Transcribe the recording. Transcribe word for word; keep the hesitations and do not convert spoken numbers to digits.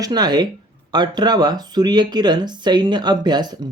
प्रश्न आहे, अठरावा सूर्यकिरण सैन्य अभ्यास.